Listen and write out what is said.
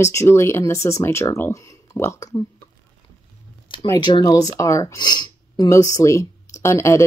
Is Julie, and this is my journal. Welcome. My journals are mostly unedited.